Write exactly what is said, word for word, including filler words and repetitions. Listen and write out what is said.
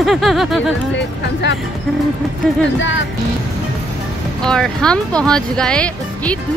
Thumbs up. Thumbs up. और हम पहुंच गए उसकी।